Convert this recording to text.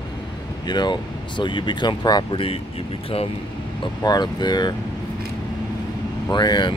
You know, so you become property, you become a part of their brand.